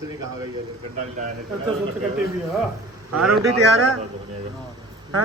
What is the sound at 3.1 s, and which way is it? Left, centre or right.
Speech, right.